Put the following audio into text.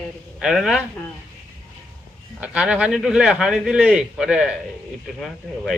আরে না? হ্যাঁ। আর কানে পানি ঢুকলে হানি দিলে পরে একটু সময়।